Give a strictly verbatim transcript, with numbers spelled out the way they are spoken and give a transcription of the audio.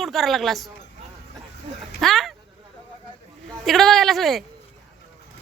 करायला लागलास? हा, तिकडे बघायलास होय.